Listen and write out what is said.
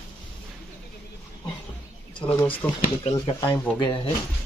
चलो दोस्तों, निकलने का टाइम हो गया है।